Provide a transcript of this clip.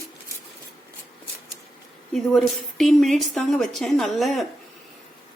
இது ஒரு 15 மினிட்ஸ் தாங்க வச்சேன். நல்லா.